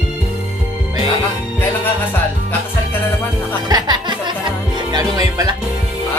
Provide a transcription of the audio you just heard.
May Kailan kakasal? Kakasal ka na naman. Nakakasal ka na. Gago ngayon pala.